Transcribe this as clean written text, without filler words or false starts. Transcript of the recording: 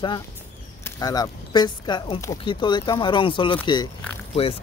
A la pesca un poquito de camarón, solo que pues.